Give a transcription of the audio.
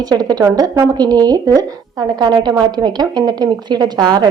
എടുത്തിട്ടുണ്ട്. നമുക്കിനി ഇത് തണുക്കാനായിട്ട് മാറ്റി വയ്ക്കാം. എന്നിട്ട് മിക്സിയുടെ ജാർ.